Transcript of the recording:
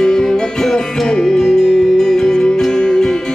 What can I say?